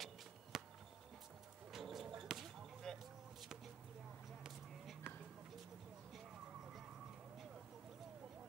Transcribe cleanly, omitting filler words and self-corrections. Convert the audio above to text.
Sit.